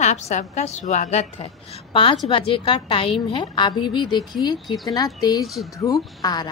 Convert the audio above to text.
आप सबका स्वागत है। 5 बजे का टाइम है, अभी भी देखिए कितना तेज धूप आ रहा।